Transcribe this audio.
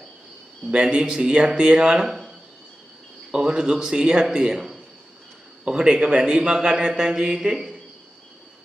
බැඳීම් 100ක් තියෙනවා නම් ඔබට දුක් 100ක් තියෙනවා. ඔබට එක බැඳීමක් ගන්න නැත්නම් ජීවිතේ.